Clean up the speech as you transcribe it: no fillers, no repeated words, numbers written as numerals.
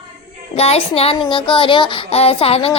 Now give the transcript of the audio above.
Guys, ഞാൻ നിങ്ങൾക്ക് ഒരു സാധനം.